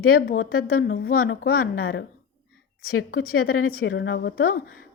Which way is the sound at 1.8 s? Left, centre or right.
Left.